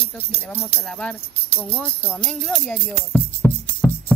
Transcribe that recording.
Que le vamos a alabar con gozo. Amén, gloria a Dios.